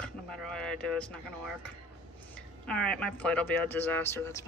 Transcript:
No matter what I do, it's not gonna work. All right, my plate will be a disaster. That's fine.